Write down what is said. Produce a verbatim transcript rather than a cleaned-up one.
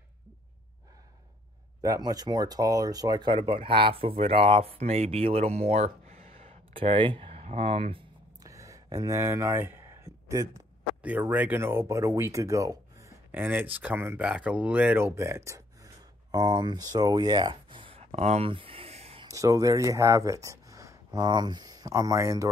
That much more taller, so I cut about half of it off, maybe a little more. Okay, um, and then I did the oregano about a week ago, and it's coming back a little bit. Um, so yeah, um, so there you have it, um, on my indoor.